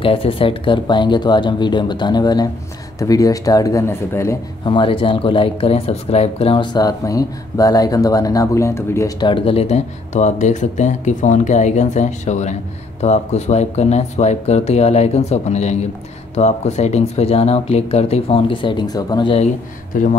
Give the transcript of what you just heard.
कैसे सेट कर पाएंगे तो आज हम वीडियो में बताने वाले हैं। तो वीडियो स्टार्ट करने से पहले हमारे चैनल को लाइक करें, सब्सक्राइब करें और साथ में ही बेल आइकन दबाना ना भूलें। तो वीडियो स्टार्ट कर लेते हैं। तो आप देख सकते हैं कि फ़ोन के आइकन्स हैं, शो हो रहे हैं। तो आपको स्वाइप करना है, स्वाइप करते ही all icons open हो जाएंगे। तो आपको सेटिंग्स पे जाना और क्लिक करते ही फ़ोन की सेटिंग्स ओपन हो जाएगी। तो जो